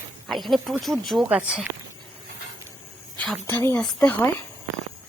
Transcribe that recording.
আর এখানে প্রচুর জোক আছে, সাবধানেই আসতে হয়।